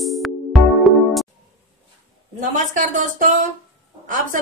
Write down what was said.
नमस्कार दोस्तों, आप सब।